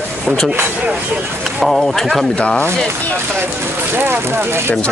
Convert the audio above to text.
엄청 독합니다. 냄새.